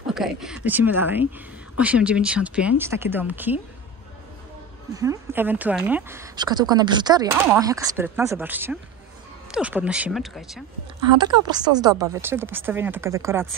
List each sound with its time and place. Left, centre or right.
0.0 s speech: centre
4.9 s speech: centre
11.1 s speech: centre